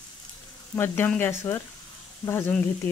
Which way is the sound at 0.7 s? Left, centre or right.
Centre.